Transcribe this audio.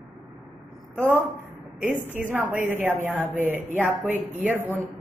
तो इस चीज़ में आपको ये देखिए, आप यहाँ पे ये आपको एक ईयरफोन।